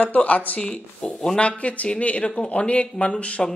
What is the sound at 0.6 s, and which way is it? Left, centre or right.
Speech, left.